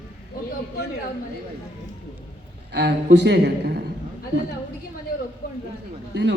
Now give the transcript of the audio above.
Okay, ಒಪ್ಕೊಂಡ್ರ ಅವ್ರ ಮನೆಯವ್ರು? ಖುಷಿಯಾಗ್ಯಾರಕ್ಕ. ಅಲ್ಲಲ್ಲ, ಹುಡುಗಿ ಮನೆಯವ್ರು ಒಪ್ಕೊಂಡ್ರ? ಏನು?